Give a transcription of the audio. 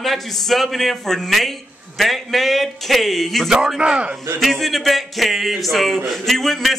I'm actually subbing in for Nate Batman Cave. He's The Dark Knight. He's in the Bat Cave, so he went missing.